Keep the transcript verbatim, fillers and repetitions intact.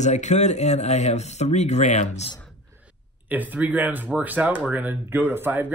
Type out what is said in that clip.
As I could, and I have three grams. If three grams works out, we're gonna go to five grams.